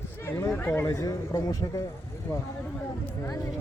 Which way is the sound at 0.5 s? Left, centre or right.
Left.